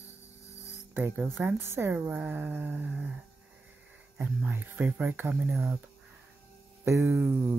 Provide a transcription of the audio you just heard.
There goes Aunt Sarah. And my favorite coming up, food.